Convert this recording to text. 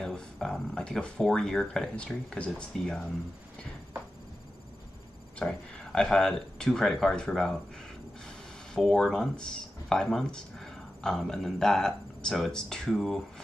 Have, I think, a 4-year credit history because it's the, sorry, I've had two credit cards for about 4 months, 5 months, and then that, so it's two.